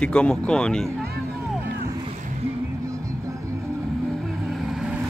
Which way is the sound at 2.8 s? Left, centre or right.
Right.